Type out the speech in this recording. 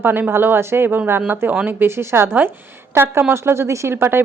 মানে ভালো আসে এবং রান্নাতে অনেক বেশি স্বাদ হয়। টাটকা মশলা যদি শিলপাটায়।